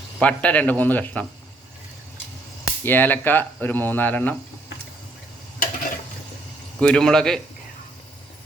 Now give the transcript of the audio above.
പട്ട 2-3 കഷ്ണം, ഏലക്ക ഒരു 3-4 എണ്ണം, കുരുമുളക്.